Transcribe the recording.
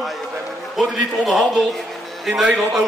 Wordt er niet onderhandeld in Nederland?